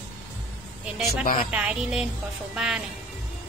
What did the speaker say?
Đến đây vắt qua trái đi lên có số 3 này.